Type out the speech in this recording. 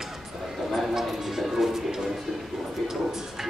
أتمنى ان تجربته ومسيرته وفكره.